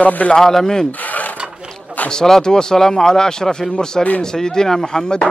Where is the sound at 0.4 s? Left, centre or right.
Centre.